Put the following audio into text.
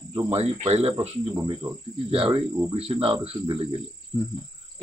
जो माझी पहिल्यापासून जी भूमिका होती की ज्यावेळी ओबीसींना आरक्षण दिलं गेलं.